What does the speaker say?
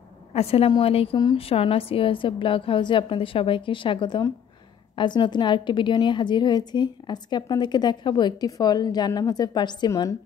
আসসালামু আলাইকুম, স্বর্ণাস USA blog হাউসে আপনাদের সবাইকে স্বাগতম। আজ নতুন আরেকটি ভিডিও নিয়ে হাজির হয়েছি। আজকে আপনাদেরকে দেখাবো একটি ফল যার নাম হচ্ছে পার্সিমন।